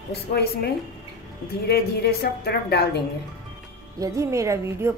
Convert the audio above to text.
उसको इसमें धीरे धीरे सब तरफ डाल देंगे। यदि मेरा वीडियो।